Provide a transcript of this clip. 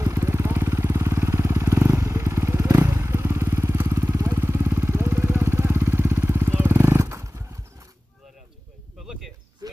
Slower. You let it out too quick. But look at.